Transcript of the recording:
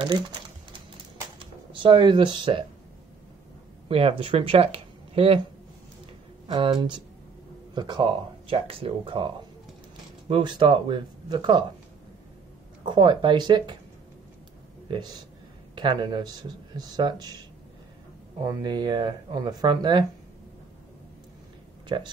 Handy. So the set. We have the Shrimpshack here and the car, Jack's little car. We'll start with the car. Quite basic. This cannon as such on the front there. Jack's